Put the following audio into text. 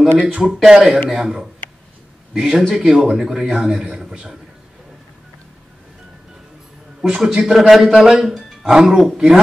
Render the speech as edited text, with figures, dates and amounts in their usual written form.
ढङ्गले छुट्याएर हेर्ने हाम्रो भिजन चाहिँ के हो भन्ने कुरो यहाँनिर हेर्नुपर्छ हामीले। उसको चित्रकारितालाई हाम्रो किराँत।